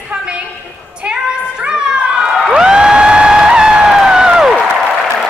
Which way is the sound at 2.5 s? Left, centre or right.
Centre.